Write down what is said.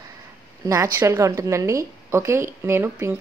న్యాచురల్గా ఉంటుందండి. ఓకే, నేను పింక్.